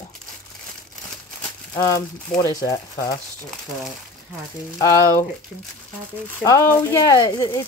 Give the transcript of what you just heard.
What is it first? It's a caddy. Oh. Kitchen caddy. Oh, yeah.